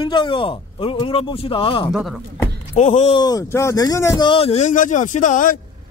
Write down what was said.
윤자요 얼굴 한번 봅시다. 문 닫아라. 오호, 자, 내년에는 여행 가지 맙시다.